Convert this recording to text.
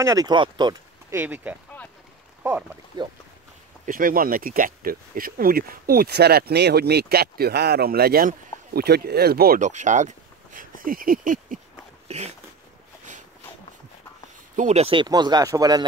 Hanyadik lattod, Évike? Harmadik. Harmadik, jó. És még van neki kettő. És úgy szeretné, hogy még kettő-három legyen, úgyhogy ez boldogság. Hú, de szép mozgása van ennek.